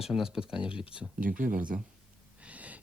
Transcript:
Na spotkanie w lipcu. Dziękuję bardzo.